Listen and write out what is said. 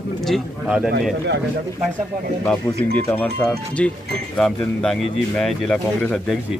जी। आदरणीय बापू सिंह जी तंवर साहब जी, रामचंद्र दांगी जी, मैं जिला कांग्रेस अध्यक्ष जी।